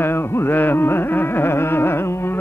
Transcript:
(no speech)